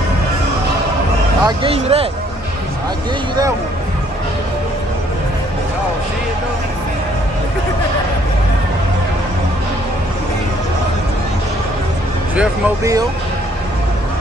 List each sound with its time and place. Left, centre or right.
1.4 s speech: centre
12.4 s speech: centre